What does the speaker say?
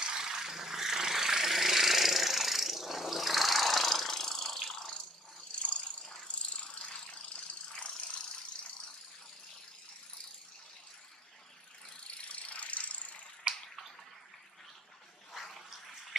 (no speech)